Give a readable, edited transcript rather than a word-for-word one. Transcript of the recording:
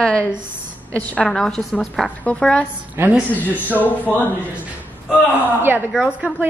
Because it's, I don't know, it's just the most practical for us. And this is just so fun to just, Yeah, the girls come play.